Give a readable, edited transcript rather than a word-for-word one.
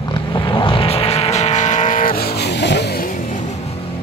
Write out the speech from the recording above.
(no speech)